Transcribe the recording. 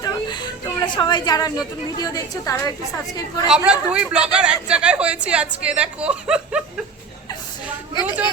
তোমরা সবাই যারা নতুন ভিডিও দেখছো তারাও একটু সাবস্ক্রাইব করে আমরা দুই ব্লগার এক জায়গায় হয়েছি আজকে, দেখো দুজন।